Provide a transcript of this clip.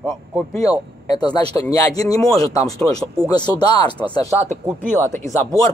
Купил, это значит, что ни один не может там строить, что у государства США ты купил это и забор.